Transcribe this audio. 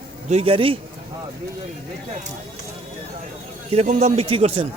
দুই গাড়ি। কিরকম দাম বিক্রি করছেন?